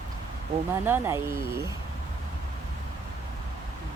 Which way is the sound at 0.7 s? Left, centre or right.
Centre.